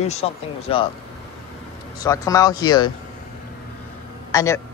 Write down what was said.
Knew something was up. So I come out here, and it